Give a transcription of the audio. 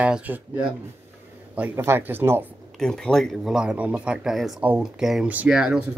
Yeah, it's just like the fact it's not completely reliant on the fact that it's old games. Yeah, and also the